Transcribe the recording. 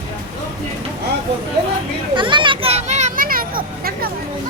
అమ్మ నాకు, అమ్మ, అమ్మ నాకు, నాకు.